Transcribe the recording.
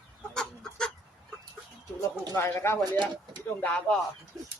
จุลหุกหน่อยนะครับวันนี้พี่ดวงดาวก็